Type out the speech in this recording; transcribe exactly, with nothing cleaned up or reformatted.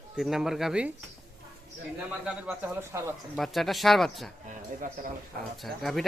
তিন নাম্বার গাভী। তিন নাম্বার গাভীর বাচ্চা হলো ষাঁড় বাচ্চা। বাচ্চাটা ষাঁড় বাচ্চা। হ্যাঁ, এই বাচ্চাটা হলো ষাঁড়। আচ্ছা, গাভীটা।